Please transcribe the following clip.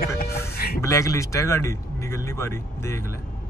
Black list है गाड़ी, निकल नहीं पा रही, देख ले।